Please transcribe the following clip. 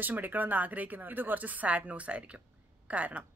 എടുക്കണമെന്ന് ആഗ്രഹിക്കുന്നവർ ഇത് കുറച്ച് സാഡ് ന്യൂസ് ആയിരിക്കും. കാരണം